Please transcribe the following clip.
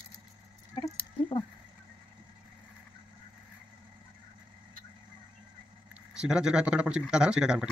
ସିଧା ଯେଟା ପତ୍ରଟା ପଡ଼ିଛି ତା ଧାର, ସେଇଟା ଗାର କାଟିବ।